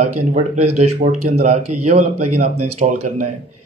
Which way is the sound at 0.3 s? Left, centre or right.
Right.